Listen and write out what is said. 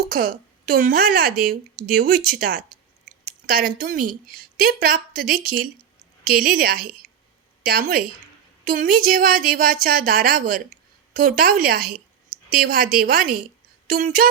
सुख तुम्हाला देव देऊ इच्छितात, कारण तुम्ही ते प्राप्त देखील केलेले आहे. त्यामुळे तुम्ही जेव्हा देवाच्या दारावर ठोठावले आहे तेव्हा देवाने तुमच्या.